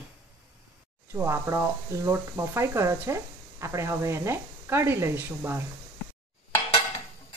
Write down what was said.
જો આપણો લોટ બફાઈ ગયો છે, આપણે હવે એને કાઢી લઈશું બહાર.